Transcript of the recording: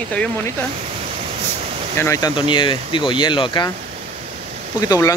Está bien bonita. Ya no hay tanto nieve, digo hielo acá. Un poquito blanco.